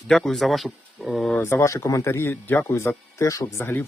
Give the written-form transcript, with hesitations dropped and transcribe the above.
Дякую за ваші коментарі, дякую за те, що взагалі.